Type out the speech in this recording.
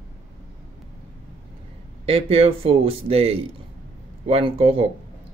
April Fool's Day วันโกหก